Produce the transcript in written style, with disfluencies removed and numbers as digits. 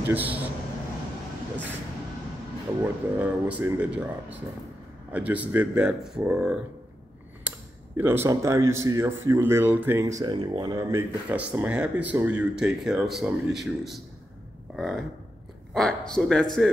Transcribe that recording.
Just that's what was in the job. So I just did that for, you know, sometimes you see a few little things and you want to make the customer happy, so you take care of some issues. All right. All right, so that's it.